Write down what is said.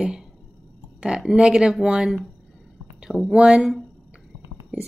That negative 1 to 1 is